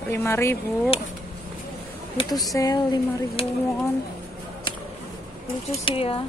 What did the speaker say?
5.000. Itu sale 5.000 won. Lucu sih ya.